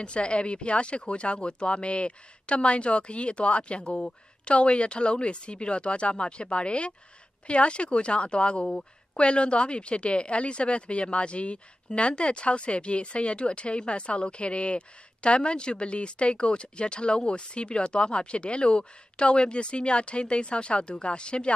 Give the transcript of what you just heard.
Abbey ဘုရားရှိခိုးကျောင်းကိုသွားမယ့် တမိုင်ကျော်ခရီးအသွားအပြန်ကို တော်ဝင်ရထားလုံးတွေစီးပြီးသွားကြမှာဖြစ်ပါတယ်။ ဘုရားရှိခိုးကျောင်းအသွားကို ကွယ်လွန်သွားပြီဖြစ်တဲ့ Elizabeth ဘုရင်မကြီး နန်းသက် 60 ပြည့် စိန်ရတုအထိမ်းအမှတ်ဆောက်လုပ်ခဲ့တဲ့ Diamond Jubilee Stagecoach ရထားလုံးကိုစီးပြီးသွားမှာဖြစ်တယ်လို့ တော်ဝင်ပစ္စည်းများထိန်းသိမ်းစောင့်ရှောက်သူက ရှင်းပြ